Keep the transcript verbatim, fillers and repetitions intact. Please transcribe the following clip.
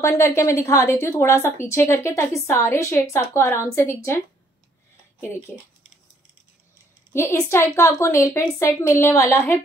Open करके मैं दिखा देती हूँ थोड़ा सा पीछे करके, ताकि सारे शेड्स आपको आराम से दिख जाएं। ये देखिए, ये इस टाइप का आपको nail paint set मिलने वाला है।